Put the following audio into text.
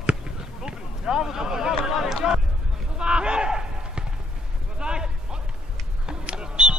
Brawo!